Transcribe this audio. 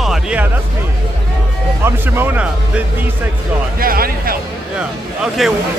Yeah, that's me. I'm Shimona, the sex god. Yeah, I need help. Yeah. Okay.